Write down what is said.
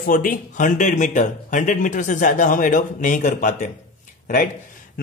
For the 100 metre, 100 metre से ज्यादा हम एडॉप्ट नहीं कर पाते, राइट।